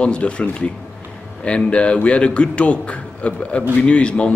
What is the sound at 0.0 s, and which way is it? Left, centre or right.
Speech, left.